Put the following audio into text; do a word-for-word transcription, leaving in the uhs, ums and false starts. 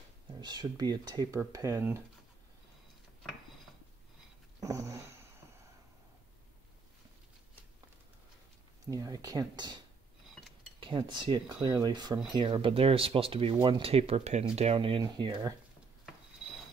There should be a taper pin. Yeah, I can't can't see it clearly from here, but there is supposed to be one taper pin down in here.